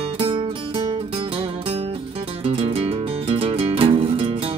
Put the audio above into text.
(no speech)